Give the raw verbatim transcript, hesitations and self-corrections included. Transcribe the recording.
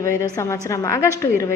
ఇరవై ఐదో సంవత్సరం ఆగస్టు ఇరవై.